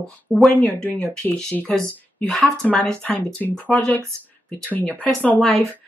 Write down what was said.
when you're doing your PhD, because you have to manage time between projects, between your personal life.